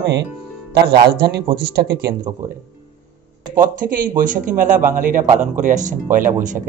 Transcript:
তার রাজধানী প্রতিষ্ঠাকে কেন্দ্র করে। এরপর থেকে এই বৈশাখী মেলা বাঙালিরা পালন করে আসছেন পয়লা বৈশাখে।